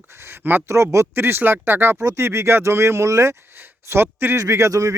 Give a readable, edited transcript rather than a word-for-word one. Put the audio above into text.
মাত্র 32 লাখ টাকা প্রতি বিঘা জমির মূল্যে 36 বিঘা জমি।